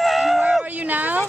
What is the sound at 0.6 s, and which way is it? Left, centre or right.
Speech, right.